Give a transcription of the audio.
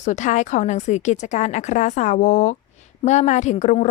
สุดท้ายของหนังสือกิจการอัครสาวก เมื่อมาถึงกรุง